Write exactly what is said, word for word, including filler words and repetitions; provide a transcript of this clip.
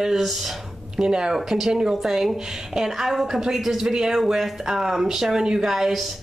Is, you know, continual thing. And I will complete this video with um, showing you guys.